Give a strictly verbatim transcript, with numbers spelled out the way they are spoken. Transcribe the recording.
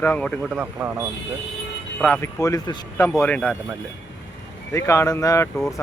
അങ്ങോട്ടും ഇങ്ങോട്ടും നടക്കണ കാണാം നമുക്ക്. ട്രാഫിക് പോലീസ് ഇഷ്ടം പോലെ ഉണ്ട് ആൻഡമാനിൽ. ഈ കാണുന്ന ടൂർ.